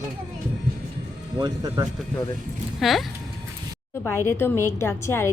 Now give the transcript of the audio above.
মহেশটা tractor চলে। হ্যাঁ, তো বাইরে তো মেঘ ডাকছে আর।